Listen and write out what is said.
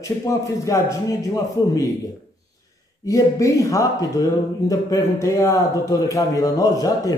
Tipo uma fisgadinha de uma formiga. E é bem rápido, eu ainda perguntei à doutora Camila, nós já